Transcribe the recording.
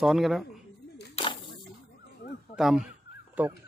ซ้อนกันแล้ว ต่ำตก